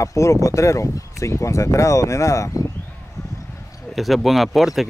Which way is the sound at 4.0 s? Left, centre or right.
Centre.